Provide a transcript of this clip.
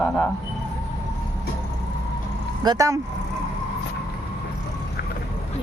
Gautam.